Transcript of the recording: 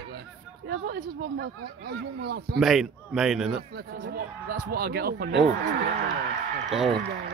Yeah, I thought this was one more. Main, isn't it? That's what I get up on. Oh. Goal.